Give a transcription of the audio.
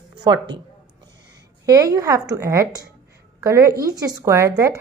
40. Here you have to add, color each square that